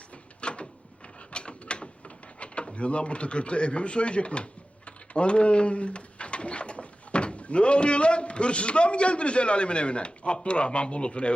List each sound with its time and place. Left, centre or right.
0.4 s drawer open or close: left
1.3 s a sound: left
4.9 s speech: left